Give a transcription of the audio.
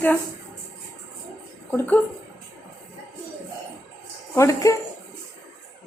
കൊടുക്കൂ, കൊടുക്ക്.